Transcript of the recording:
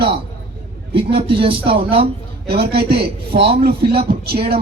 విజ్ఞప్తి చేస్తా ఉన్నాం. ఎవరికైతే ఫామ్లు ఫిల్అప్ చేయడం.